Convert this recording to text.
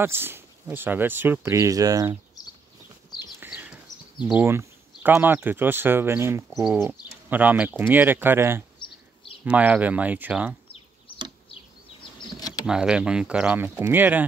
O să aveți surprize. Bun, cam atât. O să venim cu rame cu miere care mai avem aici. Mai avem încă rame cu miere.